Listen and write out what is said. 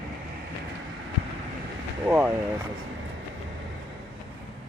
O Jezus.